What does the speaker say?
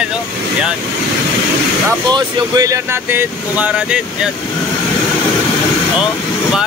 No? Yan. Tapos yung boiler natin, pumara din. Yan. Oh, pumara.